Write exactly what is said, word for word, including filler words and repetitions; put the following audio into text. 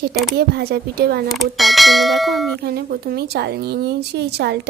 সেটা দিয়ে ভাজা পিঠে বানাবো। তার জন্য দেখো আমি এখানে প্রথমেই চাল নিয়ে নিয়েছি। এই চালটা।